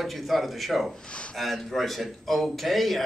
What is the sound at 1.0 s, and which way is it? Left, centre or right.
Speech, left.